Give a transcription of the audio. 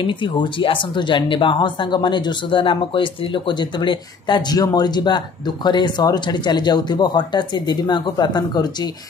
କେମିତି ହେଉଛି, ଆସନ୍ତୁ ଜାଣିନେବା। ହଁ ସାଙ୍ଗମାନେ, ଯଶୋଦା ନାମକ ଏ ସ୍ତ୍ରୀ ଲୋକ ଯେତେବେଳେ ତା ଝିଅ ମରିଯିବା ଦୁଃଖରେ ସହର ଛାଡ଼ି ଚାଲି ଯାଉଥିବ, ହଠାତ୍ ସେ ଦେବୀ ମାଙ୍କୁ ପ୍ରାର୍ଥନା କରୁଛି।